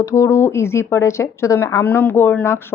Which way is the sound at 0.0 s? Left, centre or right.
Centre.